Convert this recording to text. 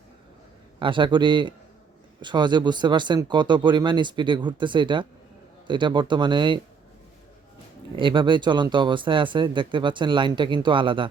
আশা করি সহজে বুঝতে পারছেন কত পরিমাণ স্পিডে ঘুরতেছে এটা। তো এটা বর্তমানে এইভাবেই চলন্ত অবস্থায় আছে। দেখতে পাচ্ছেন লাইনটা কিন্তু আলাদা।